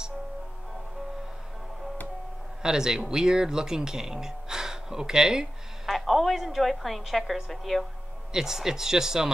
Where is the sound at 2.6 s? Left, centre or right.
Centre.